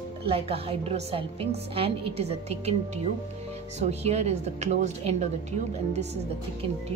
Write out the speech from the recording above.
Like a hydrosalpinx, and it is a thickened tube. So here is the closed end of the tube and this is the thickened tube.